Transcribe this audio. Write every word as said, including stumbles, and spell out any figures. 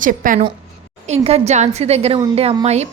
చెప్పాను. ఇంకా ఝాన్సీ దగ్గర ఉండే అమ్మాయి.